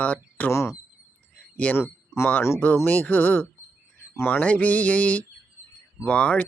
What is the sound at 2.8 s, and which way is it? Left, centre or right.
Mantra, left.